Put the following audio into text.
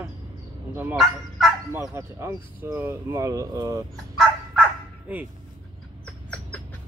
Und dann mal hatte Angst, mal ey.